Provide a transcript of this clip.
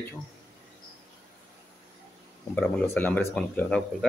Compramos los alambres con los que vamos a colgar.